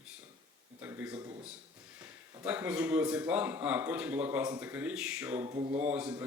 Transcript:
І все. І так би і забулося. А так ми зробили цей план, а потім була класна така річ, що було зібрання.